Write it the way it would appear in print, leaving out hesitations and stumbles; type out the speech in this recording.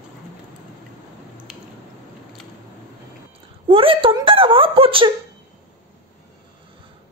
ஒரே தொந்தரவா போச்சு.